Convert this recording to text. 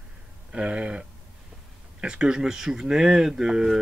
Est-ce que je me souvenais de